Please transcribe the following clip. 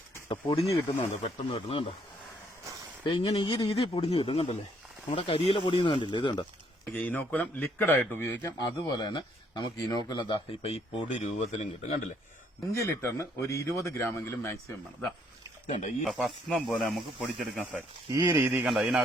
പൊടിഞ്ഞ് കിട്ടുന്നുണ്ട്, പെട്ടെന്ന് പെട്ടെന്ന് കണ്ടോ. ഇങ്ങനെ ഈ രീതി പൊടിഞ്ഞ് കിട്ടും കണ്ടല്ലേ. നമ്മുടെ കരിയില പൊടിയെന്ന് കണ്ടില്ലേ, ഇത് കണ്ടോ. ഇനോക്കുലം ലിക്വിഡായിട്ട് ഉപയോഗിക്കാം. അതുപോലെ തന്നെ നമുക്ക് ഇനോക്കുലം ദാ ഇപ്പൊ ഈ പൊടി രൂപത്തിലും കിട്ടും കണ്ടില്ലേ. 5 ലിറ്ററിന് ഒരു 20 ഗ്രാമെങ്കിലും മാക്സിമം വേണം. ഇതാ ഇതുണ്ട്, ഈ ഭസ്മം പോലെ നമുക്ക് പൊടിച്ചെടുക്കാൻ സാധിക്കും. ഈ രീതി കണ്ടോ, ഇതിനകത്ത്.